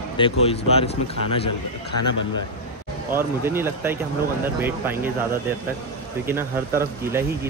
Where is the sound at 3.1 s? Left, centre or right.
Centre.